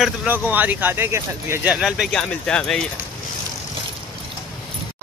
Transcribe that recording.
फिर तुम लोगों को वहाँ दिखाते हैं कि जनरल पे क्या मिलता है हमें। ये।